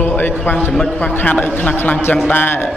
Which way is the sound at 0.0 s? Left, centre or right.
Left.